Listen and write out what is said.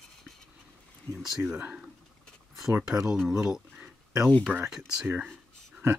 You can see the floor pedal and little L brackets here.